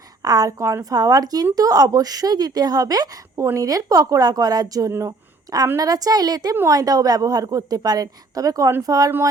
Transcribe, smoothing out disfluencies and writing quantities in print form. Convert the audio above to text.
আর cornflour কিন্তু অবশ্যই দিতে হবে পনিরের পকোড়া করার জন্য। আপনারা চাইলে এতে ময়দাও ব্যবহার করতে পারেন, তবে কর্নফ্লাওয়ার।